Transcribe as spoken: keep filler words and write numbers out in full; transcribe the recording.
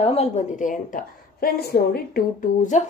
ಟರ್ಮಲ್ಲಿ ಬಂದಿದೆ ಅಂತ. ಫ್ರೆಂಡ್ಸ್ ನೋಡಿ, ಟೂ ಟೂ ಝ.